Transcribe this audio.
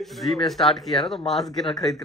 जी मैं स्टार्ट किया ना तो मास गेनर खरीद।